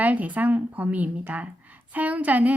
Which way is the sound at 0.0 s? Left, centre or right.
Right.